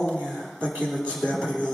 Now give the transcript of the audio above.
Мне покинуть тебя привело.